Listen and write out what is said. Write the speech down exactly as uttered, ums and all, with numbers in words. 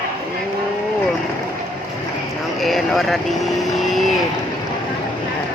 โอ้ น้องแอนอรดี